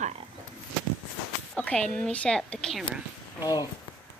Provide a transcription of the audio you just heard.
Okay, let me set up the camera. Oh.